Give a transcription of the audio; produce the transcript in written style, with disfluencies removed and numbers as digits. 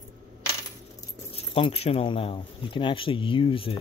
It's functional now. You can actually use it.